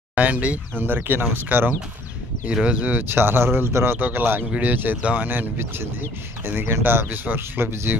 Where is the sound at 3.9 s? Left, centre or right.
Right.